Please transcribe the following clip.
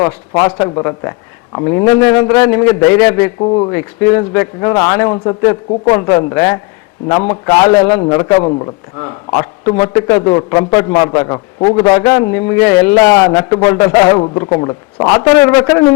ಅಷ್ಟು ಫಾಸ್ಟಾಗಿ ಬರುತ್ತೆ. ಆಮೇಲೆ ಇನ್ನೊಂದೇನಂದ್ರೆ, ನಿಮಗೆ ಧೈರ್ಯ ಬೇಕು, ಎಕ್ಸ್ಪೀರಿಯನ್ಸ್ ಬೇಕಂದ್ರೆ, ಆನೆ ಒಂದ್ಸತಿ ಅದು ಕೂಕೊಂತಂದ್ರೆ ನಮ್ಮ ಕಾಲೆಲ್ಲ ನಡ್ಕ ಬಂದ್ಬಿಡುತ್ತೆ. ಅಷ್ಟು ಮಟ್ಟಕ್ಕೆ ಅದು ಟ್ರಂಪೆಟ್ ಮಾಡಿದಾಗ, ಕೂಗಿದಾಗ ನಿಮಗೆ ಎಲ್ಲ ನಟ್ಟು ಬೋಲ್ಟೆಲ್ಲ ಉದುರ್ಕೊಂಡ್ಬಿಡುತ್ತೆ. ಸೊ ಆ ಥರ ಇರ್ಬೇಕಾದ್ರೆ.